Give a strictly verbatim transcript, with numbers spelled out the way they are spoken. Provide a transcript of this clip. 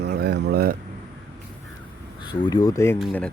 നമ്മളെ നമ്മളെ സൂര്യോദയം ഇങ്ങനെ.